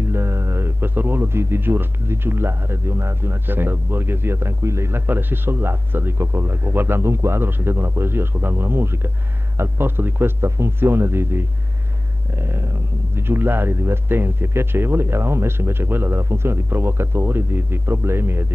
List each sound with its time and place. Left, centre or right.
0.1 s speech: right